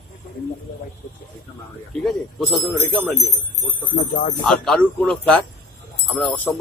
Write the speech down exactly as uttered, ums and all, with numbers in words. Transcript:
ঠিক আছে, প্রশাসন রেখে আমরা নিয়ে নেব। আর কারুর কোনো ফ্ল্যাট আমরা অসম্ভব।